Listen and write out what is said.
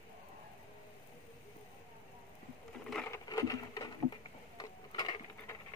(no speech)